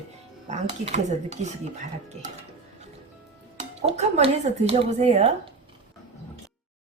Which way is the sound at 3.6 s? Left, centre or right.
Right.